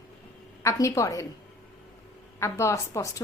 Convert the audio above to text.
আপনি পড়েন। আব্বা অস্পষ্ট।